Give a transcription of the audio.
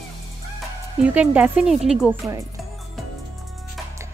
You can definitely go for it.